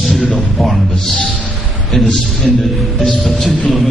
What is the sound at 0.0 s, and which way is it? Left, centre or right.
Music, centre.